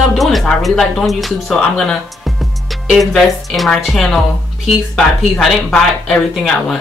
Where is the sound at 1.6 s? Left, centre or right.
Centre.